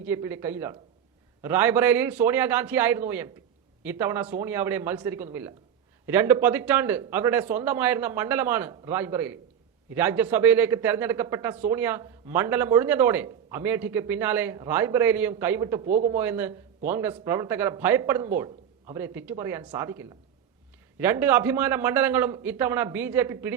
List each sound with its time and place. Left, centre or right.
0.0 s a man's voice: centre
15.9 s a man's voice: right
16.1 s a man's voice: centre